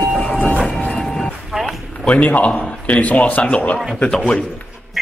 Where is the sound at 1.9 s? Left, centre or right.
Left.